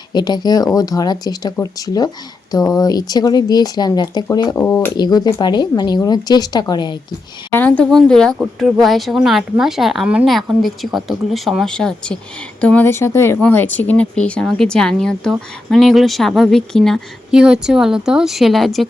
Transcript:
এটাকে ও ধরার চেষ্টা করছিল, তো ইচ্ছে করে দিয়েছিলাম যাতে করে ও এগোতে পারে, মানে এগোনোর চেষ্টা করে আর কি। জানো তো বন্ধুরা, কুট্টুর বয়স এখন 8 মাস, আর আমার না এখন দেখছি কতগুলো সমস্যা হচ্ছে। তোমাদের সাথেও এরকম হয়েছে কিনা প্লিজ আমাকে জানিও তো, মানে এগুলো স্বাভাবিক কিনা। কী হচ্ছে বলো তো, সেলাইয়ের যে